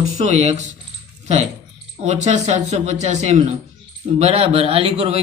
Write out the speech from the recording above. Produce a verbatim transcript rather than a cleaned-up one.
દોઢસો એક્સ થાય. ઓછા સાતસો પચાસ એમનો બરાબર આલીકોર.